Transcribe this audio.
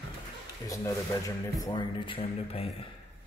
Here's another bedroom, new flooring, new trim, new paint.